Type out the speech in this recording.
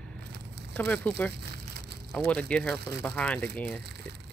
Come here, Pooper. I want to get her from behind again.